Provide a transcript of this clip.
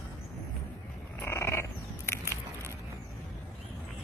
(no speech)